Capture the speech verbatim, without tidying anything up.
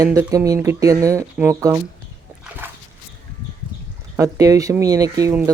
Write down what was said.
എന്തൊക്കെ മീൻ കിട്ടിയെന്ന് നോക്കാം. അത്യാവശ്യം മീനൊക്കെ ഉണ്ട്.